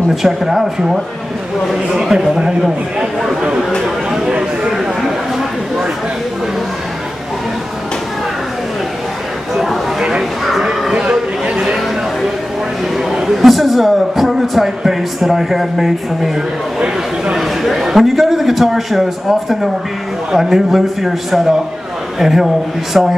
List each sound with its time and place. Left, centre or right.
0.1 s a man's voice: centre
4.1 s a sound: centre
9.6 s a sound: centre
11.1 s chatter: centre
12.9 s a man's voice: centre
17.4 s a man's voice: centre
20.3 s a man's voice: centre